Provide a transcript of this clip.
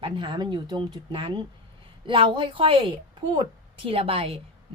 ปัญหามันอยู่ตรงจุดนั้น เราค่อยๆพูดทีละใบ